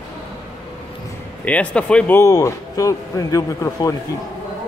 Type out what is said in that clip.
Esta foi boa. Deixa eu prender o microfone aqui.